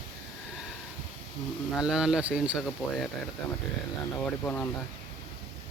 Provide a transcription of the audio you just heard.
നല്ല നല്ല സീൻസൊക്കെ പോയേട്ടാ, എടുക്കാൻ പറ്റില്ല. അല്ലാണ്ട് ഓടിപ്പോണ.